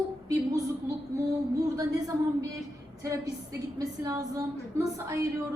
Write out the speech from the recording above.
Bir bozukluk mu? Burada ne zaman bir terapiste gitmesi lazım? Nasıl ayırıyoruz?